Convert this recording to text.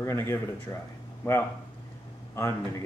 We're going to give it a try. Well, I'm going to